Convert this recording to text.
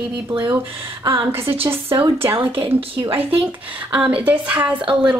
Baby blue, because it's just so delicate and cute, I think. This has a little